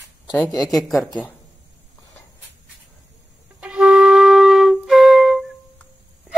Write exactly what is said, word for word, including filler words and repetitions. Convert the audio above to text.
ठीक, एक एक करके।